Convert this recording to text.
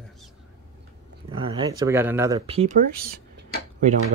All right, so we got another Peepers. We don't